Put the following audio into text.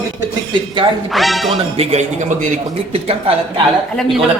Ligpit-ligpit ka, hindi pwede ikaw nagbigay, hindi ka magliligpit. Magligpit kang kalat-kalat. Ikaw Alam niyo naman.